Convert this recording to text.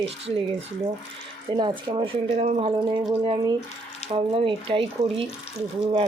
Tasty লেগেছিলো। দেন আজকে আমার শরীরটা তেমন ভালো নেই বলে আমি ভাবলাম এটাই করি দুপুরবেলা।